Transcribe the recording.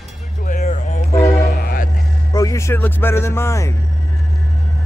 The glare, oh my god. Bro, your shit looks better than mine.